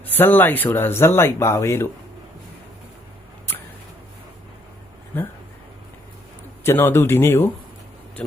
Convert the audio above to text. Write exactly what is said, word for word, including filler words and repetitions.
ဇက်လိုက်ဆိုတာဇက်လိုက်ပါပဲလို့နော်ကျွန်တော်တို့ဒီနေ့ကို။